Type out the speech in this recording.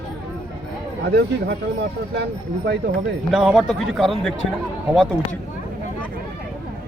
আদৌ কি Ghatal master plan রূপায়িত হবে? না হওয়ার তো কিছু কারণ দেখছি না, হওয়া তো উচিত।